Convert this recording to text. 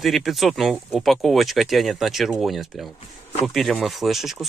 4500, но упаковочка тянет на червонец прям. Купили мы флешечку.